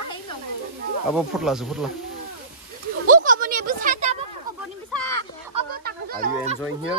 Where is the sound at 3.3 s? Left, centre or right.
Right.